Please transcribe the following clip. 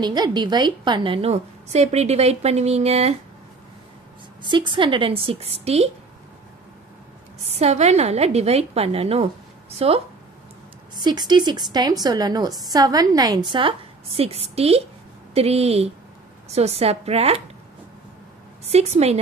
நீங்கள் டிவைட் பண்ணணும். ஸோ எப்படி டிவைட் பண்ணுவீங்க? 660 7ஆல் டிவைட் பண்ணணும். ஸோ 66 டைம்ஸ் சொல்லணும். 7 nines are 63. So subtract 6 minus.